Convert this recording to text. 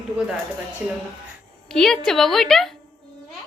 একটুকু দাঁড়াতে পারছিলাম না। কি হচ্ছে বাবু এটা?